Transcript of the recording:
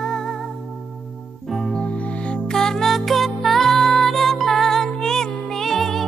Karena keadaan ini.